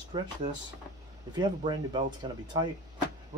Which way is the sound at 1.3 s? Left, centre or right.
Centre.